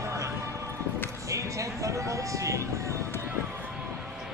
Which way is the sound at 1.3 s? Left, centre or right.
Right.